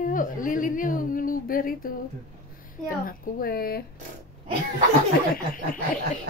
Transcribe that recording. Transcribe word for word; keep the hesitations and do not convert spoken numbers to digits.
Lilinnya ngeluber itu. Kena kue.